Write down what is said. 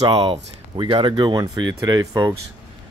Solved. We got a good one for you today, folks.